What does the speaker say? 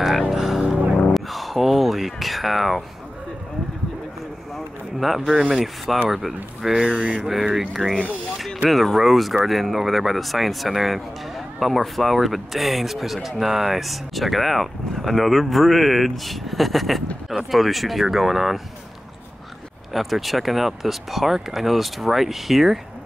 Holy cow. Not very many flowers, but very, very green. Been in the rose garden over there by the Science Center, and a lot more flowers, but dang, this place looks nice. Check it out. Another bridge. Got a photo shoot here going on. After checking out this park, I noticed right here,